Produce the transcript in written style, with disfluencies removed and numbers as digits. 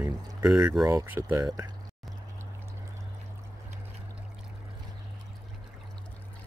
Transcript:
Big rocks at that.